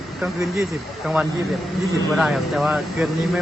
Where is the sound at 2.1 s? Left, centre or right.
Centre.